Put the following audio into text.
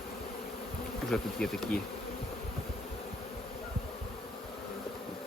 Вже тут є такі.